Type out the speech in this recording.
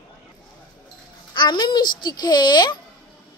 আমি মিষ্টি খেয়ে।